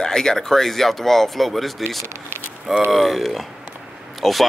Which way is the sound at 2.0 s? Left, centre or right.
Right.